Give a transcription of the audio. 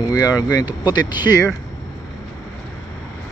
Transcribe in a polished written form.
We are going to put it here.